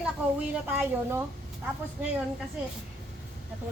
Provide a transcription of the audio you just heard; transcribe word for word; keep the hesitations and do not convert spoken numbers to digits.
Ako, uwi na tayo, no? Tapos ngayon kasi,